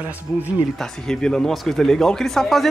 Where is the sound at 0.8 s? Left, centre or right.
Centre.